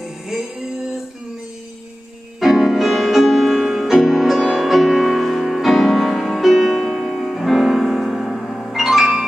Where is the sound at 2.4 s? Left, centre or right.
Centre.